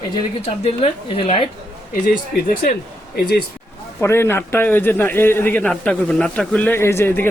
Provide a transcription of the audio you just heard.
এই যে এদিকে চাপ দিলে এই যে লাইট, এই যে স্পিড দেখছেন, এই যে স্পিড। পরে নাটটা ওই যে এদিকে নাটটা করবেন, নাটটা করলে এই যে এদিকে।